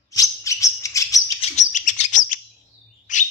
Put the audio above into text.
(no speech)